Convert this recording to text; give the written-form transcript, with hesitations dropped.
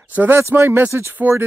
So that's my message for today.